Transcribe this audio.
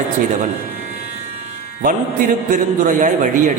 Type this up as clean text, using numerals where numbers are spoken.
செய்தவன். வன் திருப்பெருந்துறையாய் வழியடி.